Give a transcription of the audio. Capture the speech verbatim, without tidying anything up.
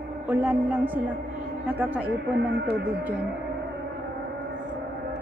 Ulan lang sila nakakaipon ng tubig dyan.